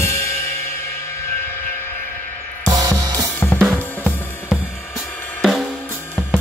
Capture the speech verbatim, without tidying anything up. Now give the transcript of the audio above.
(no speech)